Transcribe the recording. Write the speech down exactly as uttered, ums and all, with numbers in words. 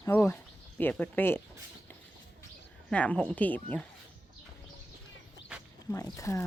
โอ้ยเปียกเป็ดๆน้ำหงถีบอยู่ ไหมค่ะ